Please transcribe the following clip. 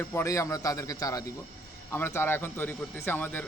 এরপরেই আমরা তাদেরকে চারা দিব। আমরা চারা এখন তৈরি করতেছি। আমাদের।